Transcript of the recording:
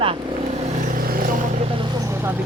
Ito ang mabigat na lusong, sabi.